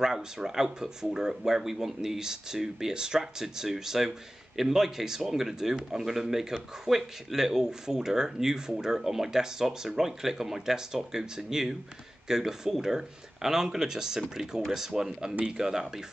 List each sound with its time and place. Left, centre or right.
0.0 s speech: centre